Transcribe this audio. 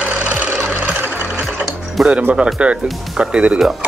ഇവിടെ വരുമ്പോൾ കറക്റ്റായിട്ട് കട്ട് ചെയ്തെടുക്കുക.